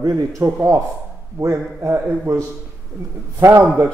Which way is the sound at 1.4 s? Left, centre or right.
Right.